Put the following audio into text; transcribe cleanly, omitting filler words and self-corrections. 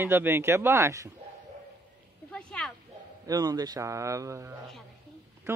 Ainda bem que é baixo. Se fosse alto. Eu não deixava. Deixava assim? Então.